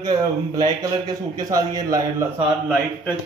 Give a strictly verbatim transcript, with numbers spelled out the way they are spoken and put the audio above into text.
Black colour के suit के साथ ये साथ लाइट टच।